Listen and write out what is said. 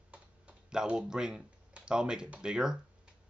That will make it bigger.